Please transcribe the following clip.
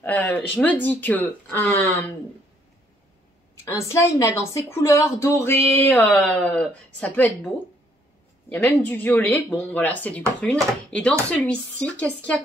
Je me dis que un slime là dans ces couleurs dorées, ça peut être beau. Il y a même du violet. Bon, voilà, c'est du prune. Et dans celui-ci, qu'est-ce qu'il y a?